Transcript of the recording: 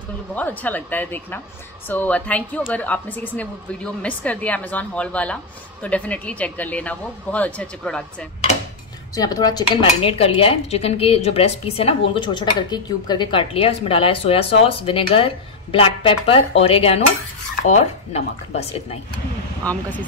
तो मुझे बहुत अच्छा लगता है देखना। So thank you. अगर आप में से किसी ने वो वीडियो मिस कर दिया अमेजॉन हॉल वाला तो डेफिनेटली चेक कर लेना, वो बहुत अच्छे अच्छे प्रोडक्ट्स हैं। तो यहाँ पे थोड़ा चिकन मैरिनेट कर लिया है। चिकन के जो ब्रेस्ट पीस है ना वो उनको छोटा छोटा करके क्यूब करके काट लिया है। उसमें डाला है soya sauce, vinegar, black pepper, oregano और नमक, बस इतना ही। आम का।